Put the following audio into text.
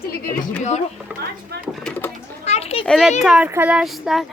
Görüşmüyor. Evet arkadaşlar.